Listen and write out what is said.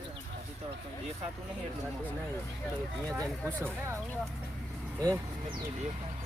હજી તો કંઈ દેખાતું નહીં એટલું. નહીં, તો અહીંયા જઈને પૂછો. હે? કોઈ દેખાતું.